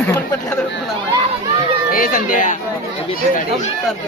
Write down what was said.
ए संध्या.